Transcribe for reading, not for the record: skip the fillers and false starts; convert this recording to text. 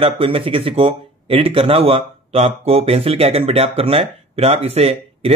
आपको इनमें से किसी को एडिट करना हुआ तो आपको पेंसिल के आइकन पे टैप करना है, फिर आप इसे